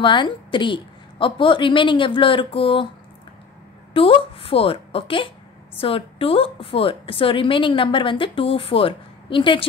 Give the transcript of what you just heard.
1 3. அப்போது ரிமைனிங் எவ்வளோ இருக்கும்? 2 4. Okay, so 2 4. So remaining number வந்து 2 4.